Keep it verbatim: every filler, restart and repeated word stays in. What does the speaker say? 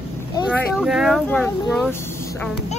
Right now we're gross um.